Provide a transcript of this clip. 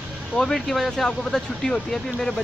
Covid की वजह से आपको पता छुट्टी होती है, फिर मेरे।